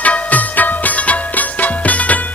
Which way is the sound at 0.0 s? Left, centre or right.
Left.